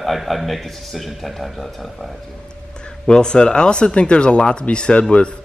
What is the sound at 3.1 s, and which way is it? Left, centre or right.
A man's voice, left.